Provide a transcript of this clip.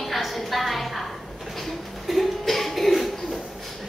หากฉันตายค่ะ